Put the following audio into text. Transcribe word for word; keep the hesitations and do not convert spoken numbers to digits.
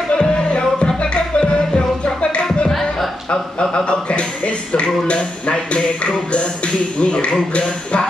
Don't drop that coconut, don't drop that coconut. Oh, oh, oh, okay, it's the ruler, Nightmare Kruger, keep me a Ruger. Pop.